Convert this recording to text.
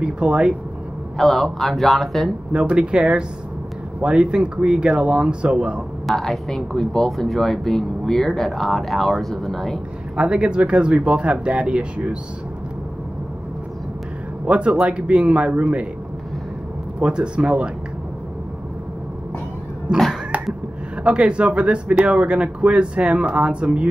Be polite. Hello, I'm Jonathan. Nobody cares. Why do you think we get along so well? I think we both enjoy being weird at odd hours of the night. I think it's because we both have daddy issues. What's it like being my roommate? What's it smell like? Okay, so for this video, we're gonna quiz him on some